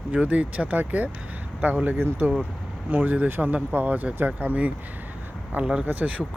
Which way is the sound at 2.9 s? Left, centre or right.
Right.